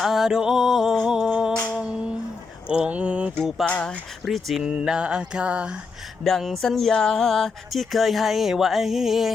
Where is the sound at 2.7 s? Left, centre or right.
Centre.